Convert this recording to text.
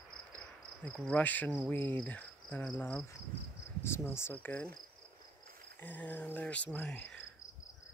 Like Russian weed that I love. Smells so good. And there's my